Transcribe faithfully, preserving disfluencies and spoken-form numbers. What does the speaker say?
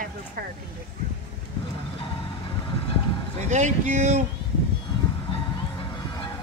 Have her park and just. Say thank you.